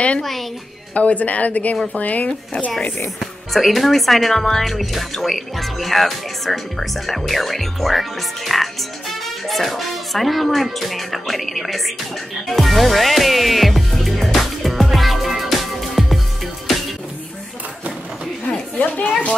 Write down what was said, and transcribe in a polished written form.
Playing. Oh, it's an ad of the game we're playing? That's crazy. So even though we signed in online, we do have to wait because we have a certain person that we are waiting for, Miss Kat. So sign in online, but you may end up waiting anyways. We're ready. All right, you up there?